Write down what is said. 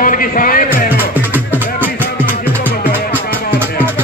की सारे पहलवान रेफरी साहब की इज्जत को बचाया, क्या बात है।